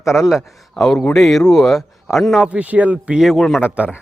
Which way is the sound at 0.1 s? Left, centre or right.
Centre.